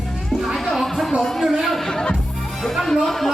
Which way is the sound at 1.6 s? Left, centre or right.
Centre.